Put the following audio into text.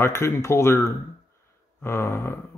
I couldn't pull their